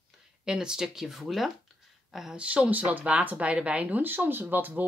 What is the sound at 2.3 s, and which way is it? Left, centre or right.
Speech, right.